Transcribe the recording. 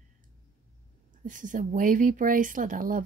This is a wavy bracelet. I love